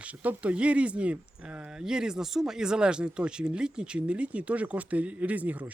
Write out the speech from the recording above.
Тобто є різна сума, і залежно від того, чи він літній, чи не літній, теж коштує різні гроші.